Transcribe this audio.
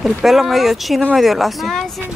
El pelo medio chino, medio lacio.